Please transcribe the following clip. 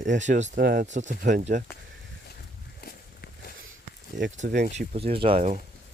Ja się zastanawiam, co to będzie, jak to więksi pozjeżdżają.